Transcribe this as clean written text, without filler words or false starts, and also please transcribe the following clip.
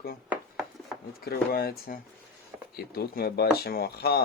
Відкривається. І тут ми бачимо. Ха!